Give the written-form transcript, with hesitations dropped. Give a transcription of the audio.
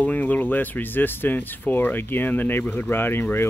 A little less resistance for, again, the neighborhood riding rail.